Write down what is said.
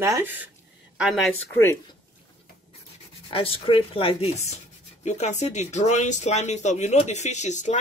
Knife and I scrape. I scrape like this. You can see the drawing slimy stuff. You know the fish is slimy.